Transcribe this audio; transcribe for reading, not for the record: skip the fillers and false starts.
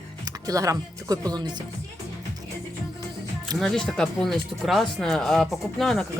Кілограм такої полуниці. Она, видишь, такая полностью красная, а покупная она как